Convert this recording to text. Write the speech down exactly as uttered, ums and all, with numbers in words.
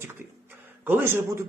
Втікти. Коли ж я буду